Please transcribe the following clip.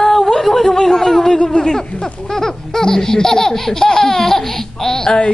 Wiggle, wiggle, wiggle, wiggle, wiggle, wiggle.